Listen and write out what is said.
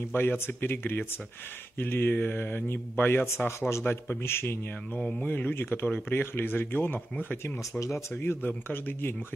Не бояться перегреться или не бояться охлаждать помещение. Но мы, люди, которые приехали из регионов, мы хотим наслаждаться видом каждый день. Мы